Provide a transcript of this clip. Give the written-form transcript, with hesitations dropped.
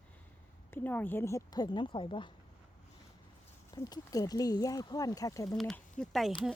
พี่น้องเห็นเห็ดเผิ่งนำข่อยบ่ เพิ่นคือเกิดลี้ยายพรคักแท้เบิ่งแหน่ อยู่ใต้เหอะ